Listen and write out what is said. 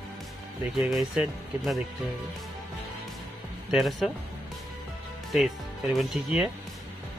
देखिएगा इस साइड कितना देखते हैं, 1323 करीबन ठीक ही है।